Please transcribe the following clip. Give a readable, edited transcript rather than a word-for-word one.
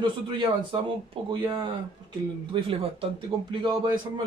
Nosotros ya avanzamos un poco ya, porque el rifle es bastante complicado para desarmar.